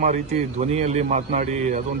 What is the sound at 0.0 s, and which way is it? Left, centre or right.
Speech, right.